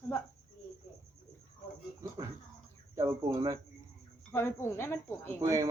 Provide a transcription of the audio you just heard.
บ่ เจ้าไปปรุงไหม? ข้อยไปปรุงได้ มันปรุงเอง ปรุงเอง